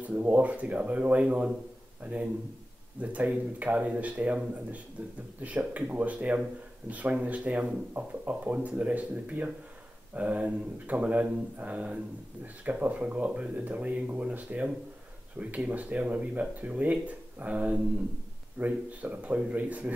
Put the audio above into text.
To the wharf to get a bow line on, and then the tide would carry the stern, and the ship could go astern and swing the stern up onto the rest of the pier. And it was coming in, and the skipper forgot about the delay in going astern, so he came astern a wee bit too late and right sort of ploughed right through.